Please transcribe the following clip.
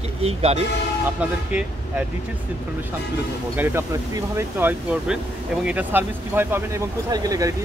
এই গাড়ি আপনাদেরকে ডিটেলস ইনফরমেশন তুলে ধরবো, গাড়িটা আপনারা কীভাবে ক্রয় করবেন এবং এটা সার্ভিস কীভাবে পাবেন এবং কোথায় গেলে গাড়িটি।